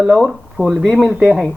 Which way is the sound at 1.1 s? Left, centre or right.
Centre.